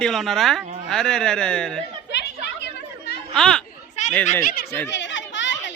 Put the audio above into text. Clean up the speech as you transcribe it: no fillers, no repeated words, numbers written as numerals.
టీంలో ఉన్నారా? అరే అరే అరే అరే. లేదు లేదు లేదు.